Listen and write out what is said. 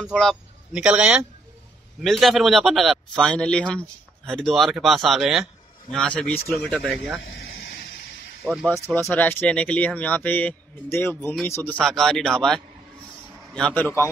हम थोड़ा निकल गए हैं, मिलते हैं फिर मुजफ्फरनगर। फाइनली हम हरिद्वार के पास आ गए हैं, यहाँ से 20 किलोमीटर रह गया। और बस थोड़ा सा रेस्ट लेने के लिए हम यहाँ पे देवभूमि शुद्ध शाकाहारी ढाबा है, यहाँ पे रुका हूँ।